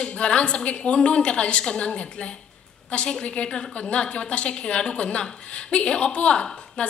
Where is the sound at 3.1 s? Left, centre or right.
Centre.